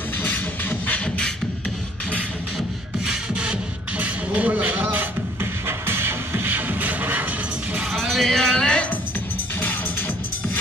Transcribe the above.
Oh là là. Allez, allez.